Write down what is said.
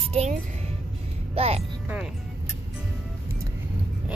Sting, but.